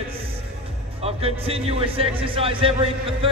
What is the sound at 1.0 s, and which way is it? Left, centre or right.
A man's voice, centre.